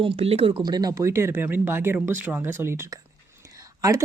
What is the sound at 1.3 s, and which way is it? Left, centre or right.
Speech, right.